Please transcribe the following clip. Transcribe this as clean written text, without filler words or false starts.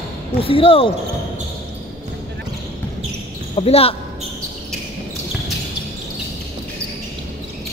2-0. Kabila.